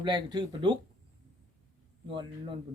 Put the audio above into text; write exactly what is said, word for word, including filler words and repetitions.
แรงถือปลาดุก นวลนวลปลา